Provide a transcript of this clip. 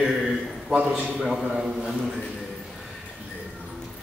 4 o 5 opere all'anno le.